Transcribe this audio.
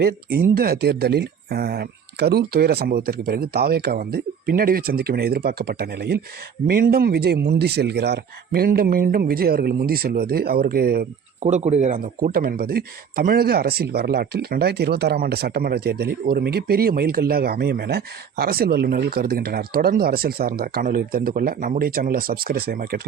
இந்த தேர்தலில் கரூர் துயர சம்பவத்திற்கு பிறகு தவெக வந்து பின்னடைவை சந்திக்கும் என எதிர்பார்க்கப்பட்ட நிலையில் மீண்டும் விஜய் முந்தி செல்கிறார். மீண்டும் மீண்டும் விஜய் அவர்கள் முந்தி செல்வது, அவருக்கு கூடக்கூடிய அந்த கூட்டம் என்பது தமிழக அரசியல் வரலாற்றில் 2026ஆம் ஆண்டு சட்டமன்ற தேர்தலில் ஒரு மிகப்பெரிய மைல்கல்லாக அமையும் என அரசியல் வல்லுநர்கள் கருதுகின்றனர். தொடர்ந்து அரசியல் சார்ந்த காணொலியை தெரிந்து கொள்ள நம்முடைய சேனலை சப்ஸ்கிரைப் செய்யுமாறு கேட்டுக்கொள்கிறேன்.